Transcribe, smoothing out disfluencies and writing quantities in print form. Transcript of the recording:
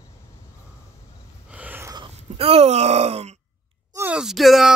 Let's get out.